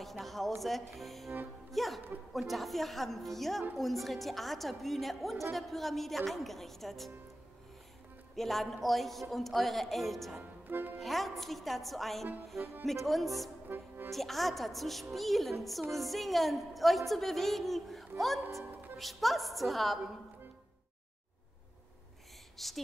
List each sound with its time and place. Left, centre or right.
0.0 s a sound: centre
0.6 s a woman's voice: centre
1.7 s music: centre
2.3 s a woman's voice: centre
8.4 s a woman's voice: centre
10.7 s speech: right
11.0 s a woman's voice: centre
13.7 s music: right
14.1 s a woman's voice: centre
22.6 s a woman's voice: centre